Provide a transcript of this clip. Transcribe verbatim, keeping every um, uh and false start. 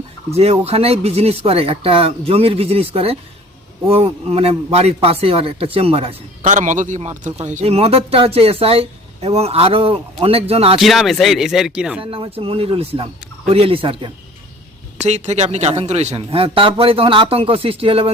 যে ওখানেই বিজনেস করে, একটা জমির বিজনেস করে, ও মানে বাড়ির পাশে ওর একটা চেম্বার আছে। কার মদত দিয়ে মারধর করা হয়েছে? এই মদতটা হচ্ছে এসআই এবং আরো অনেকজন আছে। কি নাম এসআই? এসআই কি নাম? এসআইয়ের নাম হচ্ছে মনিরুল ইসলাম, কোরিয়ালি সার্কেল। সেই থেকে আপনি কি আতঙ্ক রয়েছেন? হ্যাঁ, তারপরে তখন আতঙ্ক সৃষ্টি হলো এবং।